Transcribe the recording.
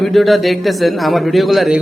ভিডিওটা দেখতেছেন, আমার ভিডিওগুলো।